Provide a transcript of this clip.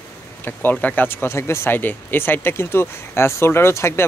এটা কলকা কাজ করা থাকবে সাইডে, এই সাইডটা কিন্তু শোল্ডারও থাকবে।